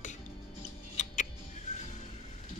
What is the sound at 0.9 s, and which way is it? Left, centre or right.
Music, left.